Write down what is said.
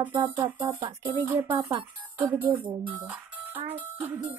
Па па па па, скибиди папа, скибиди бомба. Ай, скибиди.